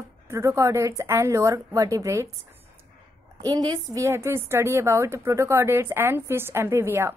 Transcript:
Protochordates and lower vertebrates. In this, we have to study about protochordates and fish amphibia.